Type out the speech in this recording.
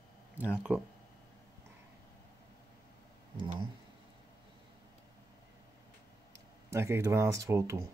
Nějako, no. Nějakých 12 voltů.